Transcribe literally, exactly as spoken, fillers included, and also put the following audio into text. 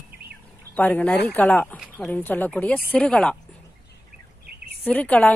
பாருங்க, நரிக்கலா அப்படின்னு சொல்லக்கூடிய சிறுகலா, சிறுகலா.